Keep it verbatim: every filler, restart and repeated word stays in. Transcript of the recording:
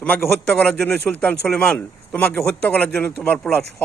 তোমাকে হত্যা করার জন্য সুলতান সোলেমান, তোমাকে হত্যা করার জন্য তোমার পোলা।